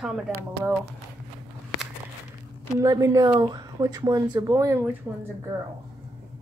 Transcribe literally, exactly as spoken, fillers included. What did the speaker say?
Comment down below and let me know which one's a boy and which one's a girl.